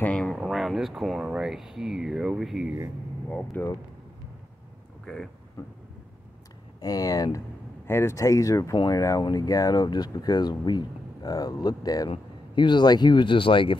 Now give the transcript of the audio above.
Came around this corner right here, over here, walked up, okay, and had his taser pointed out when he got up just because we looked at him. He was just like, if